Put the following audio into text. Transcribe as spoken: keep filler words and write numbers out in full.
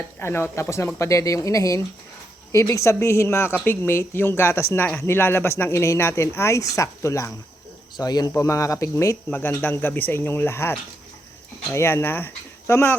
Ano, tapos na magpadede yung inahin. Ibig sabihin mga kapigmate, yung gatas na nilalabas ng inahin natin ay sakto lang. So ayun po mga kapigmate, magandang gabi sa inyong lahat. Ayan na. So mga